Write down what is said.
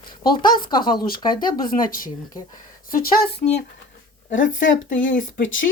Полтавська галушка йде без начинки. Сучасні рецепти є із печінкою.